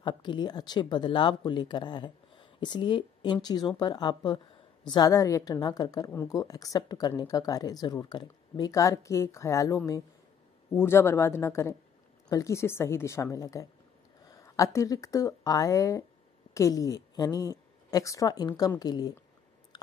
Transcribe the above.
आपके लिए अच्छे बदलाव को लेकर आया है। इसलिए इन चीज़ों पर आप ज़्यादा रिएक्ट ना कर कर उनको एक्सेप्ट करने का कार्य ज़रूर करें। बेकार के ख्यालों में ऊर्जा बर्बाद ना करें, बल्कि इसे सही दिशा में लगाएं। अतिरिक्त आय के लिए यानी एक्स्ट्रा इनकम के लिए।